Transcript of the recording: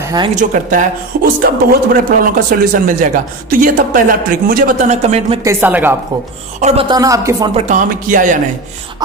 Hang जो करता है उसका बहुत बड़े प्रॉब्लम का सोल्यूशन मिल जाएगा। तो ये था पहला ट्रिक। मुझे बताना कमेंट में कैसा लगा आपको, और बताना आपके फोन पर काम किया या नहीं।